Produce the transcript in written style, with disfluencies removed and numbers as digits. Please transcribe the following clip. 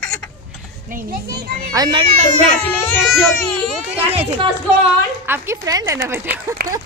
नहीं। Congratulations, Jyoti. Clapping must go on. आपकी friend है ना बेटा?